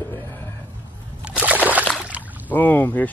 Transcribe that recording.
Boom, here.